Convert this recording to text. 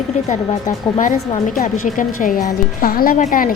తర్వాత కుమారస్వామికి అభిషేకం చేయాలి. పాలవటానికి.